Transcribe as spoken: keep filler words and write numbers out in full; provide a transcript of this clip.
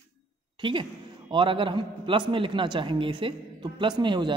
ठीक है। और अगर हम प्लस में लिखना चाहेंगे इसे तो प्लस में हो जाएगा।